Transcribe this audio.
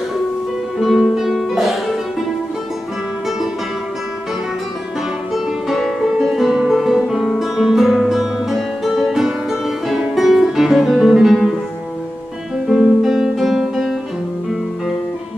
(no speech)